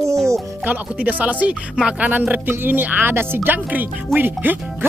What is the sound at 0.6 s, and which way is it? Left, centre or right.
Speech, right.